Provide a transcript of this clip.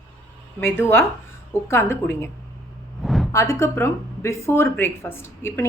மெதுவாக உட்காந்து குடிங்க. அதுக்கப்புறம் பிஃபோர் பிரேக்ஃபாஸ்ட். இப்போ.